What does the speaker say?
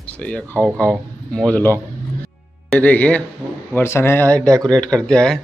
सही है, खाओ खाओ मौज लो। ये देखिए वर्षा ने आज डेकोरेट कर दिया है।